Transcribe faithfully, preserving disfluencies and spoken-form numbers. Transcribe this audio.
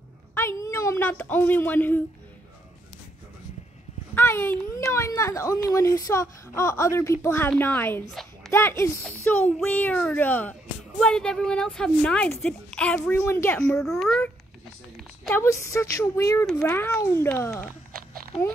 I know I'm not the only one who... I know I'm not the only one who saw uh, other people have knives. That is so weird. Why did everyone else have knives? Did everyone get murderer? That was such a weird round. Oh.